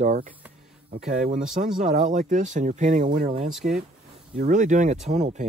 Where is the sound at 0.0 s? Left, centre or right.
Right.